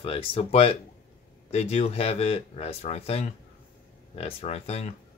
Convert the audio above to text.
So, but they do have it. That's the wrong thing. That's the wrong thing.